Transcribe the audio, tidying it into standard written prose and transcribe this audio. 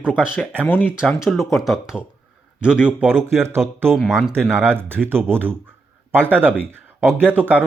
প্রকাশ্যে এমনই চাঞ্চল্যকর তথ্য। যদিও পরকীয়ার তত্ত্ব মানতে নারাজ ধৃত বধূ। পাল্টা দাবি, অজ্ঞাত কারণ।